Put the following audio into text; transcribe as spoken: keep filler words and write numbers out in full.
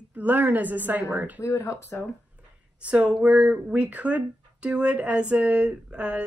Learn as a sight word. Yeah, We would hope so. So we're we could do it as a, a